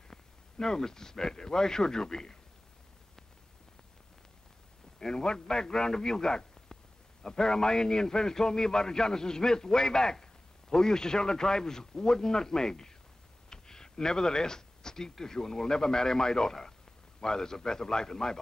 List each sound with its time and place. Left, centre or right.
0.1 s speech: centre
4.9 s a man's voice: left